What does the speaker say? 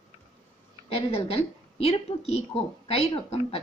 பெறுதல்கள்: இருப்பு கீகோ கை ரொக்கம்.